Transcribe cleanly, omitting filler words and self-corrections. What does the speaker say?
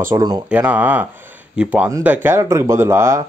சொல்லணும். ஏன்னா இப்போ அந்த கேரக்டருக்கு பதிலாக